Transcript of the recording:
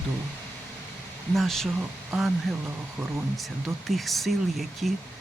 До нашого ангела-охоронця, до тих сил, які